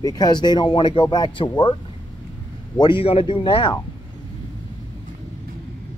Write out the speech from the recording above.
Because they don't want to go back to work? What are you going to do now?